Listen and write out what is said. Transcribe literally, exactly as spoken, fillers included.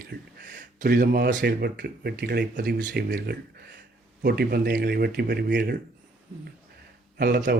துரிதமாக செயல்பட்டு வெற்றிகளை பதிவு செய்வீர்கள். போட்டி பந்தயங்களை வெற்றி பெறுவீர்கள். நல்ல.